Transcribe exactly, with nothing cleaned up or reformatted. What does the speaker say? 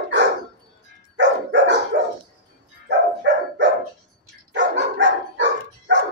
(no speech)